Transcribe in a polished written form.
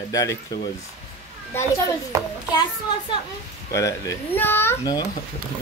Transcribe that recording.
Dolly clothes. Dolly clothes. Okay, I saw something. What that there? No. No?